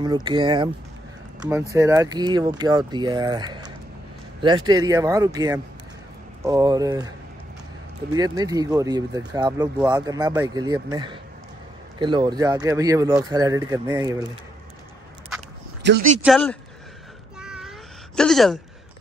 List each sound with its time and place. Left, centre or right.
0.0 s speech: centre
1.7 s speech: centre
8.1 s speech: centre
15.8 s speech: right
16.2 s speech: centre
17.4 s cat: centre